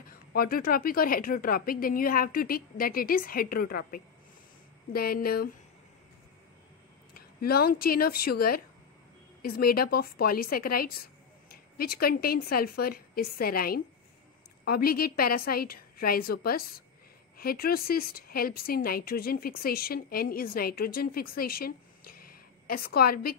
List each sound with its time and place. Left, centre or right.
0.0 s speech: left
7.2 s speech: left